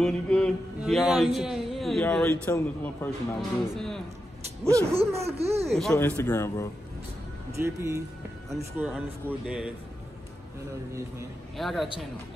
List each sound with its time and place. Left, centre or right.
0.0 s mantra: centre
4.7 s speech: centre
5.4 s speech: centre
5.7 s a man's voice: centre
7.5 s speech: centre
8.7 s mantra: centre
9.2 s speech: centre
11.0 s mantra: centre